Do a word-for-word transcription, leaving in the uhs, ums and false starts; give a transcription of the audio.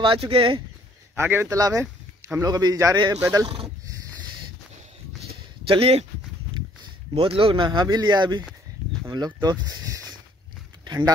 आ चुके हैं, आगे में तालाब है, हम लोग अभी जा रहे हैं पैदल। चलिए, बहुत लोग नहा भी लिया अभी, हम लोग तो ठंडा।